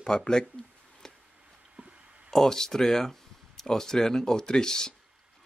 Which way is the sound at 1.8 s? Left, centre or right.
Right.